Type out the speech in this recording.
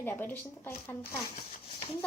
เดี๋ยวไปดูชิ้นต่อไปกันค่ะ ชิ้นต่อ